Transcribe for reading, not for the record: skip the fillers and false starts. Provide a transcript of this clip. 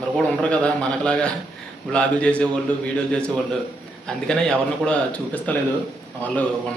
అందరూ కూడా ఉండరు కదా మనకులాగా వ్లాగులు చేసేవాళ్ళు, వీడియోలు చేసేవాళ్ళు. అందుకనే ఎవరిని కూడా చూపిస్తలేదు. వాళ్ళు.